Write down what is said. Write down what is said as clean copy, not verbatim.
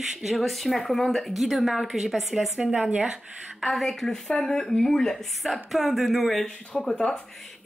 J'ai reçu ma commande Guy Demarle que j'ai passée la semaine dernière avec le fameux moule sapin de Noël. Je suis trop contente.